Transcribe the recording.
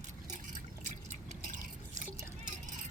(no speech)